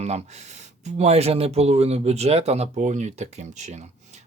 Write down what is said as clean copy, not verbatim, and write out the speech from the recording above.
Нам майже не половину бюджету наповнюють таким чином.